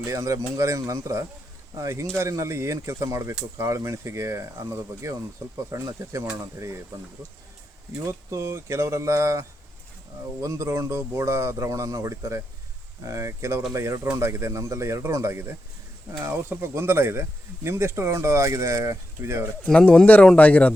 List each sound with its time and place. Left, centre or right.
0.0 s speech: right
19.6 s speech: centre